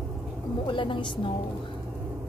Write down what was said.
Umuulan ng snow.